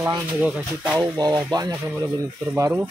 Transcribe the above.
Gue kasih tahu bahwa banyak yang udah berita terbaru.